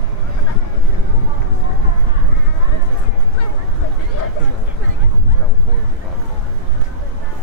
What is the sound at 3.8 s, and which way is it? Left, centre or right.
Vehicle, left.